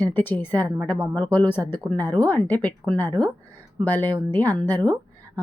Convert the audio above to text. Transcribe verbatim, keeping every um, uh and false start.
అయితే చేశారనమాట. బొమ్మల కొలువు సర్దుకున్నారు, అంటే పెట్టుకున్నారు. భలే ఉంది అందరూ.